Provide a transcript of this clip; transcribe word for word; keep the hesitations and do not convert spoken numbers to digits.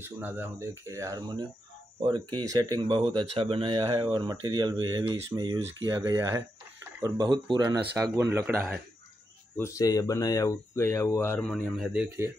सुनाता हूँ। देखिए हारमोनियम और की सेटिंग बहुत अच्छा बनाया है और मटेरियल भी हेवी इसमें यूज़ किया गया है और बहुत पुराना सागवान लकड़ा है, उससे ये बनाया गया वो हारमोनियम है। देखिए।